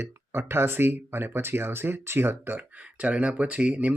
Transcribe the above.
88 અને પછી આવશે 76. ચાલો, એના પછી.